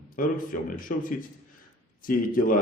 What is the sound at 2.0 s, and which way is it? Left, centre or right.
Speech, left.